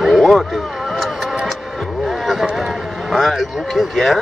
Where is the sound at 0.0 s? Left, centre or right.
Centre.